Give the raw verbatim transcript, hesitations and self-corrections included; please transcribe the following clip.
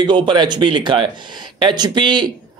के ऊपर एचपी लिखा है। एचपी।